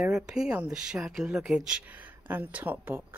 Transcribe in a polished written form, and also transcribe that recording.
Therapy on the Shad luggage and top box.